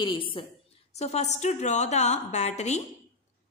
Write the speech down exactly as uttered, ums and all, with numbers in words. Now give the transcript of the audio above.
Series. So first to draw the battery.